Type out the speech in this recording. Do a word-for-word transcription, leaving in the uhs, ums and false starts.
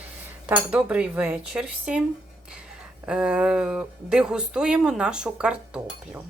Так, добрий вечір всім. Е, дегустуємо нашу картоплю.